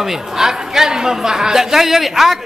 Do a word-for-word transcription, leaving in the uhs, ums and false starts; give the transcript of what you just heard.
Akan memahami. Jadi, jadi.